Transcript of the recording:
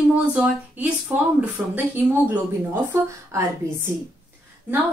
Hemozoin is formed from the hemoglobin of RBC. Now